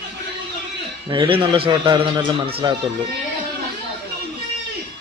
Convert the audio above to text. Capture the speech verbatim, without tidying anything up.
മേളിൽ നല്ല ഷോട്ടായിരുന്നല്ലേ മനസ്സിലാകത്തുള്ളൂ.